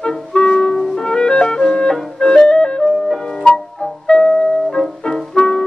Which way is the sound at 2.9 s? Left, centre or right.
Centre.